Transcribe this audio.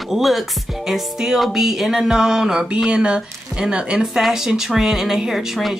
looks and still be in a known or be in a fashion trend, in a hair trend.